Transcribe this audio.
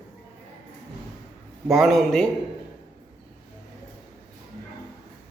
బాగానే ఉంది.